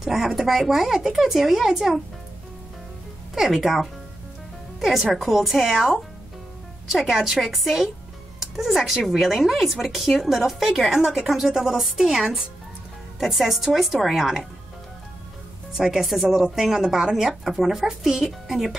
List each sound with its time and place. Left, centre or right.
0.0 s a woman's voice: centre
3.5 s a woman's voice: centre
15.8 s speech: centre